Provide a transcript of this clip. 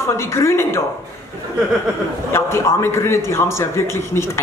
Von die Grünen da. Ja, die armen Grünen, die haben's ja wirklich nicht